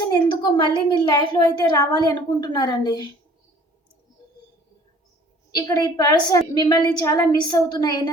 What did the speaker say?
ఎందుకో మళ్ళీ మీ లైఫ్లో అయితే రావాలి అనుకుంటున్నారండి. ఇక్కడ ఈ పర్సన్ మిమ్మల్ని చాలా మిస్ అవుతున్న.